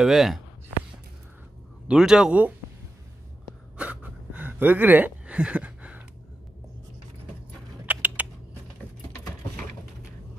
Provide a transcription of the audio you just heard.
왜? 놀자고? 왜 그래?